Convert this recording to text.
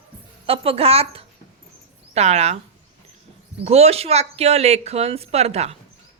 अपघात टाळा, घोषवाक्य लेखन स्पर्धा.